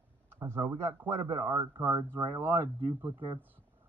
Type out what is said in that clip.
So we got quite a bit of art cards, right? A lot of duplicates.